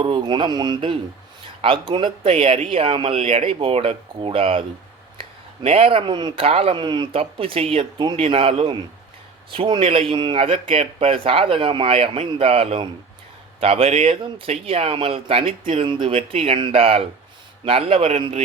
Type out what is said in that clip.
குணம் உண்டு. அக்குணத்தை அறியாமல் எடை போடக்கூடாது. நேரமும் காலமும் தப்பு செய்ய தூண்டினாலும் சூழ்நிலையும் அதற்கேற்ப சாதகமாய் அமைந்தாலும் தவறேதும் செய்யாமல் தனித்திருந்து வெற்றி கண்டால் நல்லவர் என்று.